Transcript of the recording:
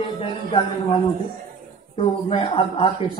दैनिक जागरण वालों के, तो मैं अब आपके।